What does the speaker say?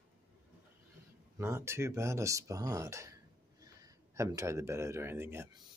Not too bad a spot. Haven't tried the bed out or anything yet.